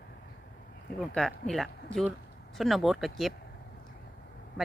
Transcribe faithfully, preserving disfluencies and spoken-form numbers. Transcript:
นี่ผมก็นี่แหละอยู่ชนบทก็เก็บ